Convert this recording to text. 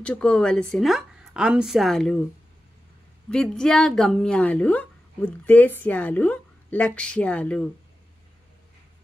గుర్తుంచుకోవలసిన అంశాలు: విద్యా గమ్యాలు, ఉద్దేశ్యాలు, లక్ష్యాలు.